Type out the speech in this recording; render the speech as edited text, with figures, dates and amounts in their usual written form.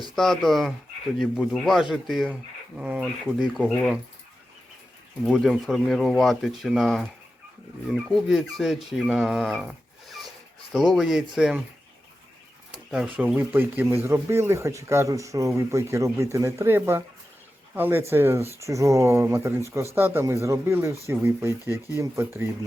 Стадо, тоді буду важити, от, куди кого будемо формувати, чи на інкуб яйце, чи на столове яйце. Так що випайки ми зробили, хоч і кажуть, що випайки робити не треба. Але це з чужого материнського стада ми зробили всі випайки, які їм потрібні.